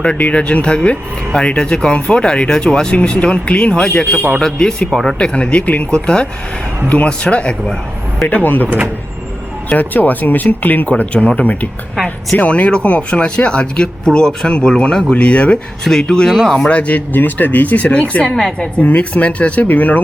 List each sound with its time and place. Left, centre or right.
0.0 s speech: left
4.9 s speech: centre
5.3 s speech: left
8.3 s speech: left
9.7 s speech: left
12.4 s speech: left
15.8 s speech: centre
16.6 s speech: left
18.3 s speech: centre
18.6 s speech: left